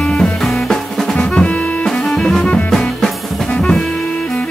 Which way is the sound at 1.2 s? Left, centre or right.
Left.